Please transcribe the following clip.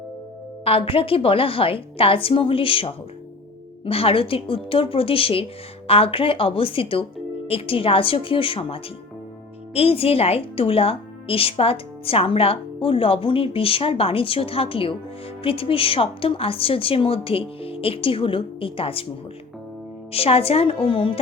আগ্রাকে বলা হয় তাজমহলের শহর। ভারতের উত্তরপ্রদেশের আগ্রায় অবস্থিত একটি রাজকীয় সমাধি। এই জেলায় তুলা, ইস্পাত, চামড়া ও লবণের বিশাল বাণিজ্য থাকলেও পৃথিবীর সপ্তম আশ্চর্যের মধ্যে একটি হলো এই তাজমহল। শাহজাহান ও মমতাজ।